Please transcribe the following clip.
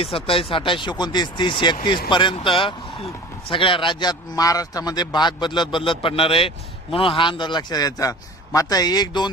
27, 28, 29, 30, 31 पर्यंत सगळ्या राज्यात महाराष्ट्रामध्ये भाग बदलत बदलत पडणार आहे, म्हणून हा अंदाज लक्षात घ्यायचा. मग आता 1, 2.